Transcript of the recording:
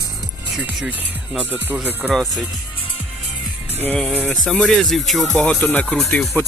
Чуть-чуть надо тоже красить. Саморезів чого багато накрутив.